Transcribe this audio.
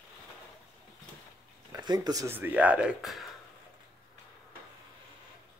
I think this is the attic.